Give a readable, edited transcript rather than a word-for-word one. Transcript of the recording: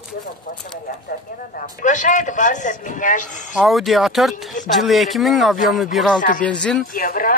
Приглашает вас обменять Audi A4, жылы 2000, объему 1.6, бензин. Евро.